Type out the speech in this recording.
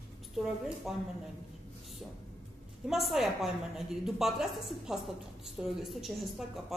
Ստորագրել պայմանագիր։ Վсё։ Հիմա սա է պայմանագիրը։ Դու պատրաստ ես այդ փաստաթուղթը ստորագրես, թե չէ, հստակ է։